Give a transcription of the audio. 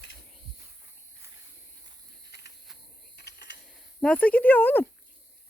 Nasıl gidiyor oğlum?